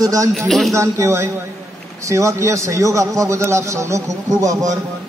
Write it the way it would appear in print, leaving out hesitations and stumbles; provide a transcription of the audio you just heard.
દાન જીવનદાન કહેવાય. સેવાકીય સહયોગ આપવા બદલ આપ સૌનો ખૂબ ખૂબ આભાર.